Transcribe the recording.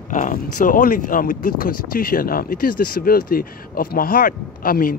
So only with good constitution, it is the civility of my heart. I mean,